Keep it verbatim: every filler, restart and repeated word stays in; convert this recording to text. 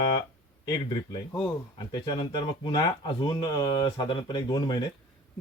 एक drip line हो. आणि त्याच्यानंतर मग पुन्हा अजून अं, साधारणपणे एक दोन महिने.